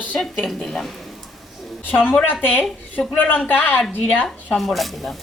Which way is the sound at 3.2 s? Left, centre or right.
Left.